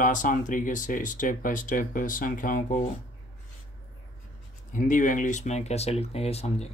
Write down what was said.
आसान तरीके से step by step संख्याओं को हिंदी व इंग्लिश में कैसे लिखते हैं ये समझेंगे।